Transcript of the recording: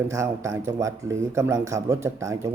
นทางออกต่างจังหวัด หรือกำลังขับรถจากต่างจังหวัด